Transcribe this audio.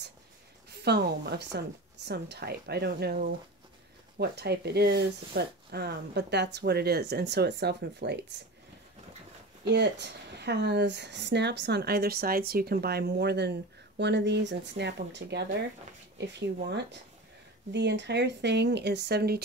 Foam of some type. I don't know what type it is, but that's what it is, and so it self-inflates. It has snaps on either side, so you can buy more than one of these and snap them together if you want. The entire thing is 72.